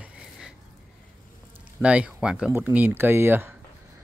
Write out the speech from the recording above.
Đây khoảng cỡ 1.000 cây.